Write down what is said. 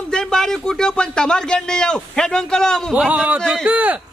જઈને બારી કૂટ્યો, પણ તમાર ઘેર નહીં આવું. હેડવાન કરો આમ. ઓહો, જોક.